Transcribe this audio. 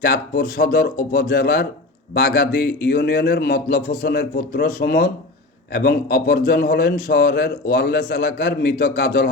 চাঁদপুর সদর উপজেলার বাগাদি ইউনিয়নের মতলব হোসেনের পুত্র সুমন এবং অপরজন হলেন শহরের ওয়ারলেস এলাকার মৃত কাজল।